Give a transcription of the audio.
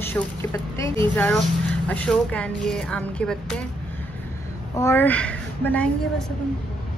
अशोक के पत्ते, these are of Ashok and ये आम के पत्ते, और बनाएंगे बस अपन।